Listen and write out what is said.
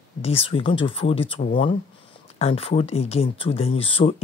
This we're going to fold it one and fold again two, then you sew.